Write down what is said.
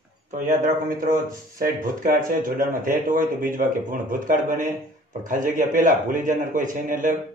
તો યાદ રાખો મિત્રો, સેડ ભૂતકાળ છે, જોડાણમાં ધેટ હોય તો બીજું વાક્ય પૂર્ણ ભૂતકાળ બને, પણ ખાલી જગ્યા પહેલા ભૂલી જનાર કોઈ છે ને એટલે.